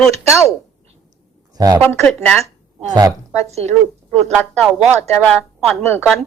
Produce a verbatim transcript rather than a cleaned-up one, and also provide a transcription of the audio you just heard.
รูดเก้า ครับ ความคิดนะอืม ครับ ว่าสีหลุดหลุดหลักเก้าว่าแต่ว่าหอนมือก่อน